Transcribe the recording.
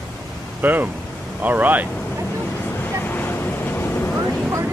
Boom. All right. I feel this is definitely already harder.